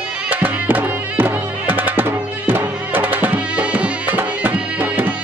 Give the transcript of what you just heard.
(no speech)